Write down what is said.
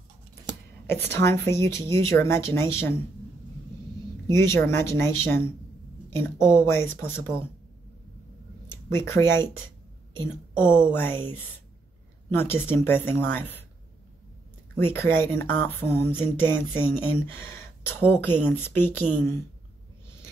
It's time for you to use your imagination. Use your imagination in all ways possible. We create in all ways, not just in birthing life. We create in art forms, in dancing, in talking and speaking.